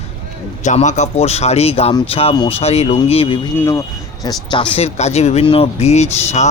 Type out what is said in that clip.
জামা কাপড়, শাড়ি, গামছা, মশারি, লুঙ্গি, বিভিন্ন চাষের কাজে বিভিন্ন বীজ, সার।